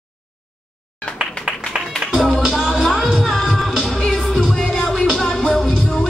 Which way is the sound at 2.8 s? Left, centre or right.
Centre.